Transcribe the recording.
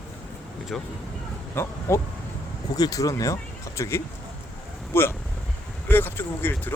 그죠? 어? 어? 고개를 들었네요? 갑자기? 뭐야? 왜 갑자기 고개를 들어?